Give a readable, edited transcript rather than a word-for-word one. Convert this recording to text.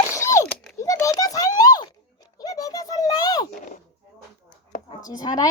이거 내가 살래. 이거 내가 살래. 같이 살아야.